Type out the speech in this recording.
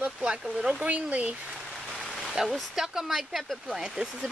Looked like a little green leaf that was stuck on my pepper plant. This is a